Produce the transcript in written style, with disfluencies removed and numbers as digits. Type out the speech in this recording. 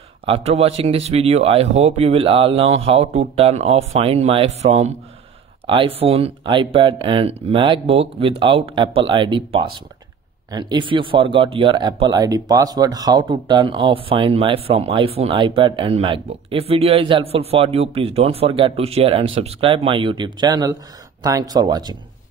After watching this video, I hope you will all know how to turn off Find My from iPhone, iPad and MacBook without Apple ID password. And if you forgot your Apple ID password, how to turn off Find My from iPhone, iPad and MacBook. If video is helpful for you, please don't forget to share and subscribe my YouTube channel. Thanks for watching.